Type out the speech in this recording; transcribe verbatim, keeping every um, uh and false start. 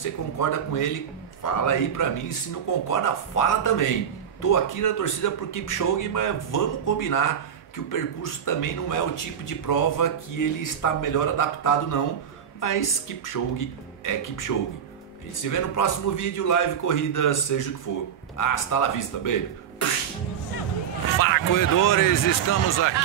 Você concorda com ele? Fala aí pra mim. Se não concorda, fala também. Tô aqui na torcida por Kipchoge, mas vamos combinar que o percurso também não é o tipo de prova que ele está melhor adaptado não, mas Kipchoge é Kipchoge. A gente se vê no próximo vídeo, live, corrida, seja o que for. Hasta la vista, baby! Fala, corredores, estamos aqui.